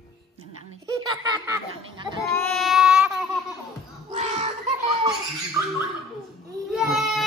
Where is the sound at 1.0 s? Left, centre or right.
Centre.